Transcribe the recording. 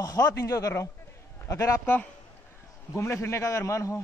बहुत इंजॉय कर रहा हूँ। अगर आपका घूमने फिरने का अगर मन हो।